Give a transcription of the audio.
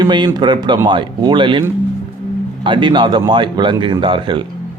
தீமையின் பிறப்பிடமாய், ஊழலின் அடிநாதமாய் விளங்குகின்றார்கள்.